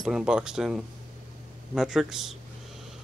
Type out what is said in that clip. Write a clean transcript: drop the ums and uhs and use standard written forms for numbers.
Open and boxed in metrics.